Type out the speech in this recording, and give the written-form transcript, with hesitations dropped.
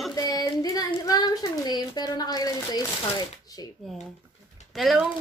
And then, wala naman siyang name, pero nakalagay dito is heart shape. Yeah. Dalawang